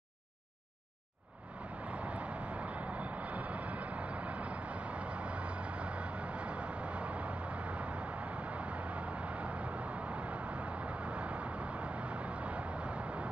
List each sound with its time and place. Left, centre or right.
1.9 s vehicle: right